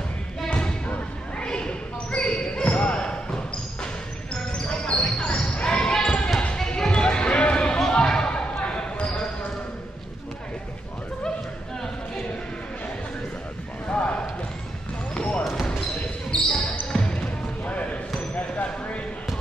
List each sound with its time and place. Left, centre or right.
0.5 s thump: left
1.4 s basketball bounce: left
4.5 s basketball bounce: left
13.8 s basketball bounce: left
15.1 s basketball bounce: left
17.0 s basketball bounce: left